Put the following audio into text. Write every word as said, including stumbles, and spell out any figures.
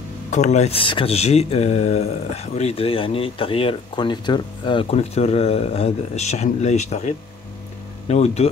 كورلايت فور جي. أريد يعني تغيير connecteur، connecteur هذا الشحن لا يشتغل. نود.